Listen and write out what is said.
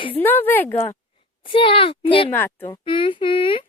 Z nowego tematu.